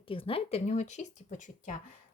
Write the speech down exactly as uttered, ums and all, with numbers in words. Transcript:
Знаєте, в нього чисті почуття.